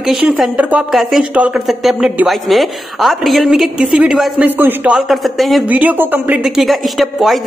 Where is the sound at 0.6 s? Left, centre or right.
Centre.